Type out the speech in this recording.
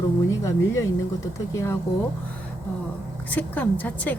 무늬가 밀려 있는 것도 특이하고 색감 자체가.